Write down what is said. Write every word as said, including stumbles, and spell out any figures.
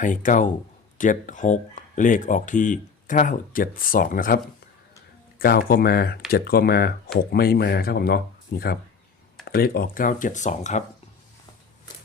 ให้เก้าเจ็ดหกเลขออกที่เก้าเจ็ดสองนะครับ เก้าก็มาเจ็ดก็มาหกไม่มาครับผมเนาะนี่ครับ เลขออกเก้าเจ็ดสองครับ